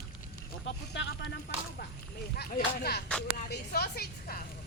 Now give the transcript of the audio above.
O, papunta ka pa ng Paruba. May hotdog ka. May sausage ka.